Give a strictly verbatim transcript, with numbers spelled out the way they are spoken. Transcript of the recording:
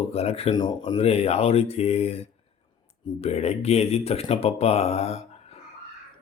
Collection ಅಂದರೆ ಯಾವ ರೀತಿ, ಬೆಳಗ್ಗೆ ಎದ್ದಿದ ತಕ್ಷಣ ಪಾಪ.